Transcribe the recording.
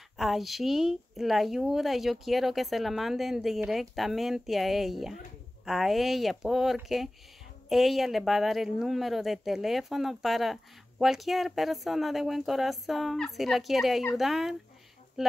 Allí la ayuda, y yo quiero que se la manden directamente a ella, porque ella les va a dar el número de teléfono para cualquier persona de buen corazón, si la quiere ayudar.